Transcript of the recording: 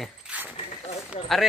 अरे।